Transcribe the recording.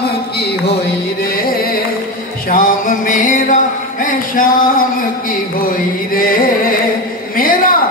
की होई रे, श्याम मेरा मैं श्याम की होई रे, मेरा।